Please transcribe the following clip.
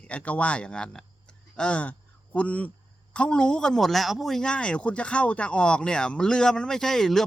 แอดก็ว่าอย่างนั้นนะ เออ คุณเขารู้กันหมดแล้วเอาพูดง่ายๆคุณจะเข้าจะออกเนี่ยเรือมันไม่ใช่เรือ